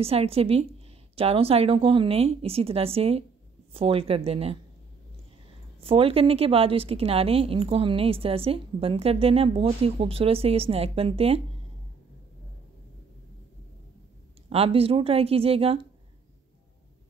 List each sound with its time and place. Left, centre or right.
0.0 s a woman's voice: right
5.8 s a woman's voice: right
14.5 s a woman's voice: right